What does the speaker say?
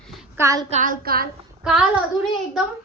काल काल काल काल अजूनही एकदम.